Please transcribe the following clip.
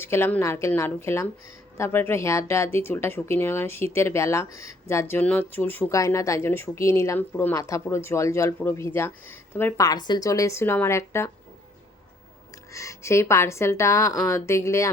খেলাম, নারকেল নাড়ু খেলাম। তারপর একটু হেয়ার ড্রায়ার দিয়ে চুলটা শুকিয়ে নিলাম, কারণ শীতের বেলা, যার জন্য চুল শুকায় না, তাই জন্য শুকিয়ে নিলাম। পুরো মাথা পুরো জল জল, পুরো ভিজা। তারপরে পার্সেল চলে এসেছিলো আমার একটা, সেই পার্সেলটা দেখলে।